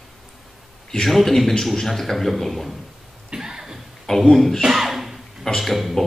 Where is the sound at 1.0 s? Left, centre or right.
Centre.